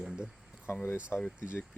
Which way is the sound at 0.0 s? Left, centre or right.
Centre.